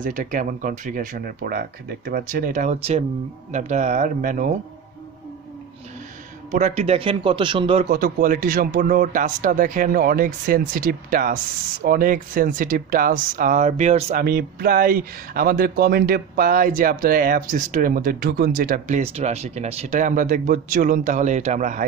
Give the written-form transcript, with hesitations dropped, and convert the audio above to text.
যেটা কেমন কনফিগারেশনের প্রোডাক্ট। দেখতে পাচ্ছেন এটা হচ্ছে আপনার মেনু। প্রোডাক্টটি দেখেন কত সুন্দর, কত কোয়ালিটি সম্পন্ন। টাচটা দেখেন অনেক সেন্সিটিভ টাচ, অনেক সেন্সিটিভ টাচ। আর ভিউয়ার্স, আমি প্রায় আমাদের কমেন্টে পাই যে আপনারা অ্যাপস স্টোরের মধ্যে ঢুকুন, যেটা প্লে স্টোর আসে কিনা, সেটাই আমরা দেখব। চলুন তাহলে এটা আমরা হাই।